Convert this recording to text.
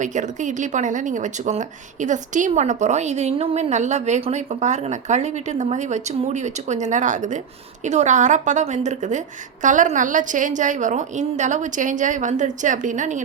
வைக்கிறதுக்கு இட்லி பானையில் நீங்கள் வச்சுக்கோங்க. இதை ஸ்டீம் பண்ண போகிறோம். இது இன்னுமே நல்லா வேகணும். இப்போ பாருங்கள், நான் கழுவிட்டு இந்த மாதிரி வச்சு மூடி வச்சு கொஞ்சம் நேரம் ஆகுது. இது ஒரு அரைப்பதம் வெந்திருக்குது. கலர் நல்லா சேஞ்ச் ஆகி வரும். இந்த அளவு சேஞ்ச் ஆகி வந்துருச்சு அப்படின்னா நீங்கள்